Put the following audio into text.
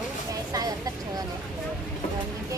ថ្ងៃសៅរ៍អាទិត្យច្រើនច្រើនជាងគេ។